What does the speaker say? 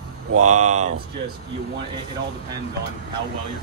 Wow. It's just, you want it, it all depends on how well you're